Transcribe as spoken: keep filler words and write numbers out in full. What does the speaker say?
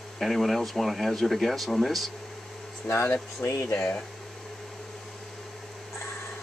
Anyone else want to hazard a guess on this? It's not a pleader.